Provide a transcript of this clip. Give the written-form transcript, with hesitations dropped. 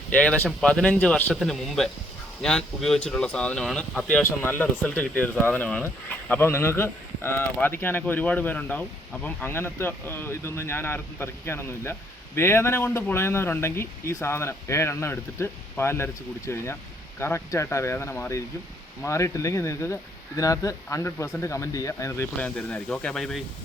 ഏകദേശം 15 വർഷത്തിന് മുമ്പേ ഞാൻ ഉപയോഗിച്ചിട്ടുള്ള സാധനമാണ്. അത്യാവശ്യം നല്ല റിസൾട്ട് കിട്ടിയ ഒരു സാധനമാണ്. അപ്പം നിങ്ങൾക്ക് വാദിക്കാനൊക്കെ ഒരുപാട് പേരുണ്ടാവും. അപ്പം അങ്ങനത്തെ ഇതൊന്നും ഞാൻ ആർക്കും തർക്കിക്കാനൊന്നുമില്ല. വേദന കൊണ്ട് പുളയുന്നവരുണ്ടെങ്കിൽ ഈ സാധനം 7 എണ്ണം എടുത്തിട്ട് പാലിലരച്ച് കുടിച്ചു കഴിഞ്ഞാൽ കറക്റ്റായിട്ട് ആ വേദന മാറിയിരിക്കും. മാറിയിട്ടില്ലെങ്കിൽ നിങ്ങൾക്ക് ഇതിനകത്ത് 100% കമൻറ്റ് ചെയ്യുക, അതിന് റീപ്ലൈ ഞാൻ തരുന്നതായിരിക്കും. Okay, bye bye.